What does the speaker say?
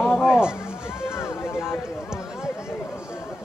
Bravo!